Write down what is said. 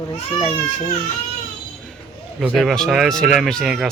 সেলাই মেশিন। লোকের বাসায় সেলাই মেশিনের কাজ।